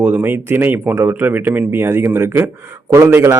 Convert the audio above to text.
கோதுமை, திணை போன்றவற்றில் விட்டமின் பி அதிகம் இருக்குது. குழந்தைகள்.